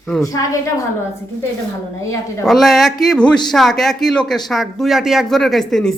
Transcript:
শাক এটা ভালো আছে, কিন্তু এটা ভালো না, এই আটিটা। বললা একই ভুঁইর শাক, একই লোকের শাক, দুই আটি একজনের কাছ থেকে নিছি।